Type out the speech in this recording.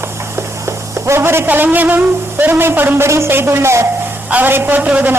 ஒவ்வொரு கலைஞனும் பெருமைப்படும்படி செய்துள்ள அவரை போற்றுவது.